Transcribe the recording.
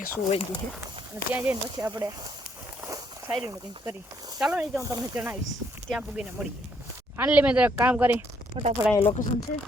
શું વહી ગઈ છે અને ત્યાં જઈને પછી આપણે શાયરીનું કંઈક કરી. ચાલો, નહીં તો હું તમને જણાવીશ, ત્યાં પૂગીને મળીએ. ફાઇનલી મેં દરેક કામ કરી ફટાફટ. અહીંયા લોકેશન છે.